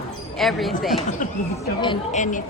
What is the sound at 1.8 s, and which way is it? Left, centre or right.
Speech, centre.